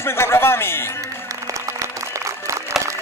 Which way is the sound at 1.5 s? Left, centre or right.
Right.